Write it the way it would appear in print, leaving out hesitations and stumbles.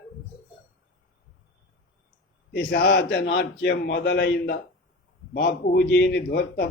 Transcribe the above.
పిశాచ నాట్యం మొదలైందా? బాపూజీని ధూర్త.